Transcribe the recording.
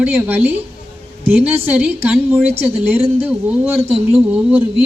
வலி தினசரி கண் முழிச்சதுலேருந்து ஒவ்வொருத்தவங்களும் ஒவ்வொரு.